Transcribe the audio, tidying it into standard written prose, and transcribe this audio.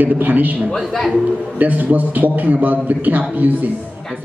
Get the punishment. What is that? That was talking about the cap using.